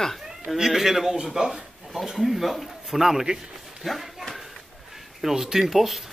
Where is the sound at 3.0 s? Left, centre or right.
Centre.